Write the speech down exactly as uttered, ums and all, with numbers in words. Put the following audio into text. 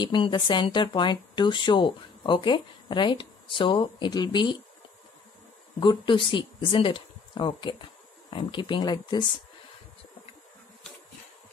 Keeping the center point to show. Okay, right? So it will be good to see, isn't it? Okay, I'm keeping like this.